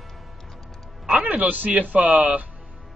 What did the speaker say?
I'm gonna go see if,